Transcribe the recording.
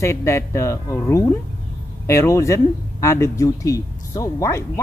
Said that ruin, erosion are the beauty. So why?